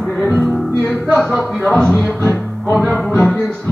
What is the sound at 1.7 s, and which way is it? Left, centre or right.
Music, centre.